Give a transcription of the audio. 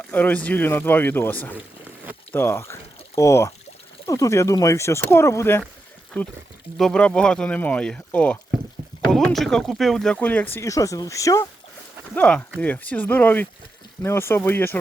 Розділю на два відоси. Так. О. Ну тут, я думаю, все скоро буде. Тут добра багато немає. О. Колунчика купив для колекції. І що це тут? Все? Да, диви, всі здорові, не особо є що.